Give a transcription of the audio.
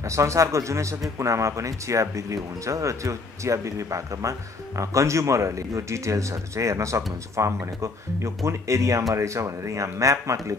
संसारको जुनैसुकै कुनामा पनि चिया बिक्री हुन्छ र त्यो चिया बिक्री भएकोमा कन्ज्युमरहरूले यो डिटेल्सहरू चाहिँ हेर्न सक्नुहुन्छ। फार्म भनेको यो कुन एरियामा रहेछ भनेर यहाँ म्यापमा क्लिक।